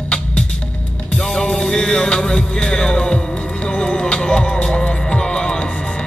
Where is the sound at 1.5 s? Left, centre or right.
Centre.